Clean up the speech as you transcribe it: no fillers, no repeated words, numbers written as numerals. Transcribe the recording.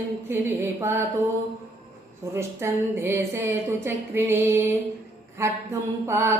శంఖినీ పాతు సురుష్టం దేశే తు చక్రిణీ ఖడ్గం పాతు.